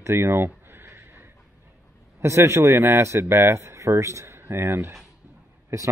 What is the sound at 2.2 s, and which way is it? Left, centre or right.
Speech, right.